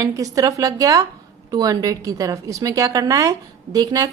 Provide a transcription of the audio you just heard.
किस तरफ लग गया, 200 की तरफ। इसमें क्या करना है, देखना है।